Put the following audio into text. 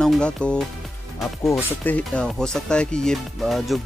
बनाऊंगा तो आपको हो सकता है कि ये जो।